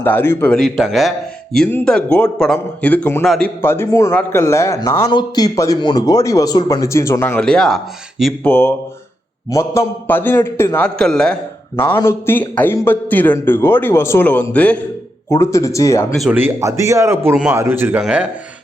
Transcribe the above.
அந்த அறிவிப்பை வெளியிட்டாங்க. இந்த கோட் படம் இதுக்கு முன்னாடி 13 நாட்களில் 413 கோடி வசூல் பண்ணுச்சுன்னு சொன்னாங்க இல்லையா? இப்போது மொத்தம் 18 நாட்களில் 452 கோடி வசூலை வந்து கொடுத்துடுச்சு அப்படின்னு சொல்லி அதிகாரப்பூர்வமாக அறிவிச்சிருக்காங்க.